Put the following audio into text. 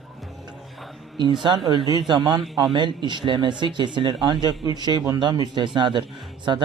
İnsan öldüğü zaman amel işlemesi kesilir. Ancak üç şey bundan müstesnadır.